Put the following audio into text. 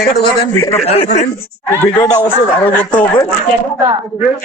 টাকা ঢোকা দেন, ভিডিওটা ভাইরাল করেন। ভিডিওটা অবশ্যই ভাইরাল করতে হবে।